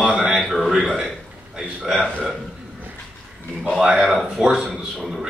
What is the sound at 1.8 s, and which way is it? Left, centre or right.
Speech, centre.